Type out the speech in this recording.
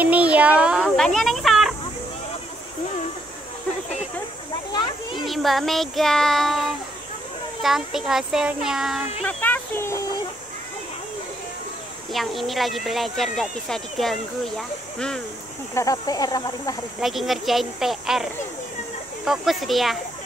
Ini ya. Mbak Nia nang ngisor. Ini Mbak Mega. Cantik hasilnya. Makasih. Yang ini lagi belajar, nggak bisa diganggu ya. Garap PR mari-mari. Lagi ngerjain PR. Fokus dia.